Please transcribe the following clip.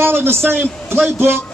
All in the same playbook.